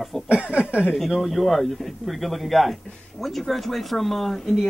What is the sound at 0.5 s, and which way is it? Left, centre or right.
Speech, right.